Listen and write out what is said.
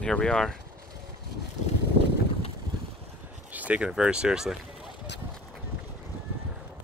Here we are. She's taking it very seriously.